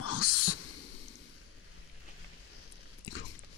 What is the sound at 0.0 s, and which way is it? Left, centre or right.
Owl, left.